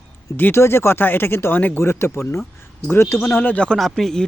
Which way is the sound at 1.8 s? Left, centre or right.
Left.